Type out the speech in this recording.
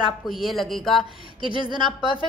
आपको ये लगेगा कि जिस दिन आप परफेक्ट।